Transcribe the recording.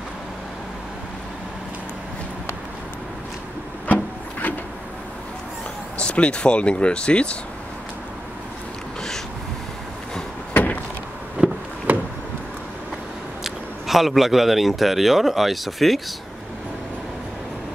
Split folding rear seats. Half black leather interior, Isofix.